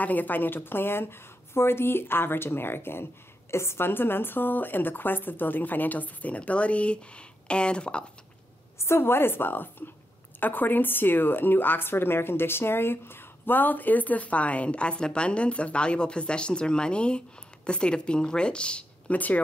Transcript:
Having a financial plan for the average American is fundamental in the quest of building financial sustainability and wealth. So what is wealth? According to New Oxford American Dictionary, wealth is defined as an abundance of valuable possessions or money, the state of being rich, material